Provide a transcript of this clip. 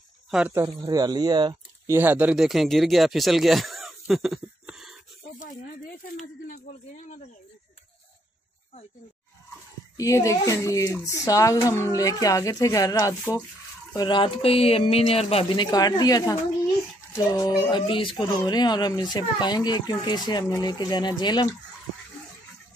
हर तरफ हरियाली है। ये हैदर देखें, गिर गया, फिसल गया। ये देखें जी, साग हम लेके आ गए थे घर रात को और रात को ही अम्मी ने और भाभी ने काट दिया था। तो अभी इसको धो रहे हैं और हम इसे पकाएंगे, क्योंकि इसे हमने लेके जाना झेलम।